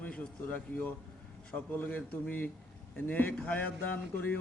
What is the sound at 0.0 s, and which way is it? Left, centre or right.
A man's voice, centre.